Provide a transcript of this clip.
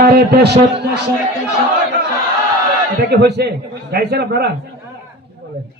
দেশত। এটা কি হয়েছে? গাইছেন আপনারা?